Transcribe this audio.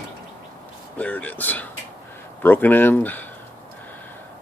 There it is. Broken end.